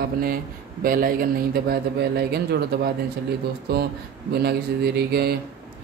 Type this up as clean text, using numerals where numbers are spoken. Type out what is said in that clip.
आपने bell icon नहीं दबाया तो बेल आइकन जरूर दबा दें। चलिए दोस्तों, बिना किसी देरी के।